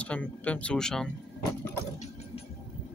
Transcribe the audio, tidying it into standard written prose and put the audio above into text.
Beim Zuschauen.